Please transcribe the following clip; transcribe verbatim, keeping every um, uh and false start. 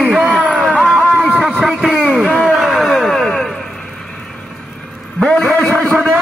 मातृशक्ति की। बोलिए।